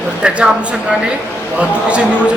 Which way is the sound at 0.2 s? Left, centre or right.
Centre.